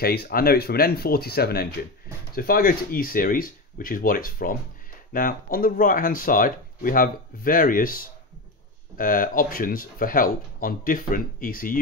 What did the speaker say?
Case, I know it's from an N47 engine. So if I go to eSeries, which is what it's from, now on the right hand side we have various options for help on different ECUs.